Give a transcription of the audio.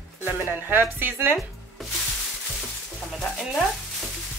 Lemon and herb seasoning. Some of that in there.